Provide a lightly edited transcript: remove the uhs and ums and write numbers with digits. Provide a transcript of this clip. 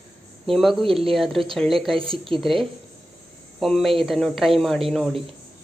ನಿಮಗೂ ಎಲ್ಲಿಯಾದರೂ ಚಳ್ಳೆಕಾಯಿ ಸಿಕ್ಕಿದರೆ ಒಮ್ಮೆ ಇದನ್ನು ಟ್ರೈ ಮಾಡಿ ನೋಡಿ.